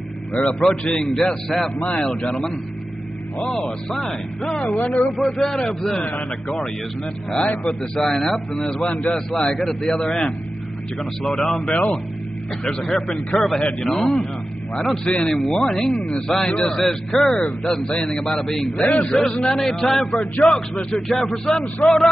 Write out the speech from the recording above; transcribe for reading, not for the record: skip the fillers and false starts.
We're approaching Death's half mile, gentlemen. Oh, a sign. Oh, I wonder who put that up there. Kind of gory, isn't it? I put the sign up, and there's one just like it at the other end. Aren't you going to slow down, Bill? There's a hairpin curve ahead, you know. Yeah. Well, I don't see any warning. The sign just says curve. Doesn't say anything about it being dangerous. This isn't any time for jokes, Mr. Jefferson. Slow down.